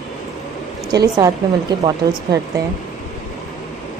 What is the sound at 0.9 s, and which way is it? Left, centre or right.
Speech, centre.